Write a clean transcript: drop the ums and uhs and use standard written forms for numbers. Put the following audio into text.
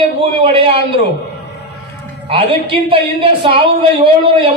ಭೂಮಿ ಒಡೆಯ ಅಂದ್ರು. ಅದಕ್ಕಿಂತ ಹಿಂದೆ 1700.